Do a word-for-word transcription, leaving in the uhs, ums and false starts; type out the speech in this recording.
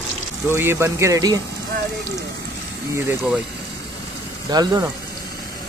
तो ये बन के रेडी है। हाँ, रेडी है। ये देखो भाई, डाल दो ना।